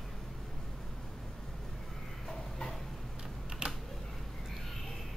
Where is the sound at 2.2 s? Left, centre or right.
Centre.